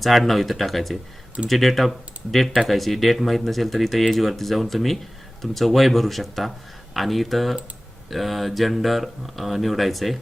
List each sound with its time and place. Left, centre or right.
0.0 s speech: centre